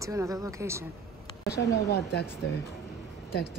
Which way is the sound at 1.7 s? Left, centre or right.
Left.